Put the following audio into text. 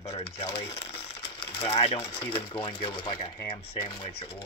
Butter and jelly. But I don't see them going good with like a ham sandwich.